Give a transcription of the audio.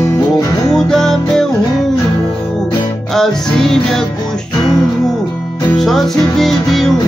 Vou mudar meu rumo, assim me acostumo. Só se vive um.